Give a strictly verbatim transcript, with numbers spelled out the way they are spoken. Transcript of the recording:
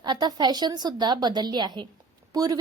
आता फॅशन सुद्धा बदलली आहे. पूर्वी.